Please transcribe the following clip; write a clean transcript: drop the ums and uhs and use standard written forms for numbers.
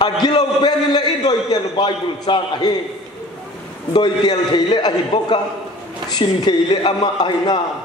A gilo pen in leh i doitel Bible châng ahi. Doitel thei le ahi bawk a, sim thei le ama ahi na.